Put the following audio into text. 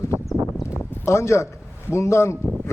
Ancak bundan